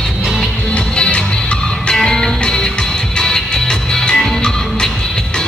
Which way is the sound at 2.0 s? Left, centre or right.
Centre.